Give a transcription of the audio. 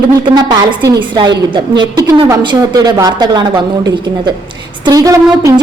നിൽക്കുന്ന Palestine Israel യുദ്ധം ഞെട്ടിക്കുന്ന വംശഹത്യയുടെ വാർത്തകളാണ് വന്നുകൊണ്ടിരിക്കുന്നത്. സ്ത്രീകളെന്നോ പിഞ്ചു